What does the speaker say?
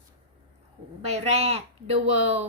โหใบแรก The World.